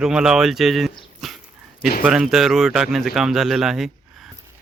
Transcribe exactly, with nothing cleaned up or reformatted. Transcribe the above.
Tirumala ऑइलच्या agency इथपर्यंत road टाकण्याचं काम झालेलं आहे.